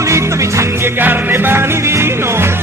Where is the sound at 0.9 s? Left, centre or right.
Right.